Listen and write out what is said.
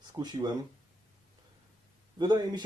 Skusiłem. Wydaje mi się,